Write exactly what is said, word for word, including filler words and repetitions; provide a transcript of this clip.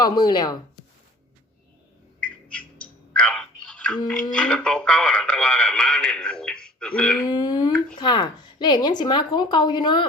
มือแล้ว ครับ อืม ก็โตเก้าอะแต่ว่าก็มาเน้นให้ อื ซื่อ มค่ะ เลขยังสิมาคงเก่าอยู่เนาะ